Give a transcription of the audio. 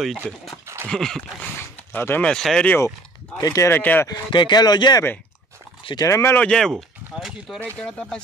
¿Viste? Dáteme serio. ¿Qué quiere? ¿Que lo lleve? Si quieren me lo llevo. Ay, si tú eres el que no está.